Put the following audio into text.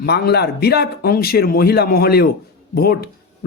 বাংলার বিরাট অংশের মহিলা মহলেও ভোট।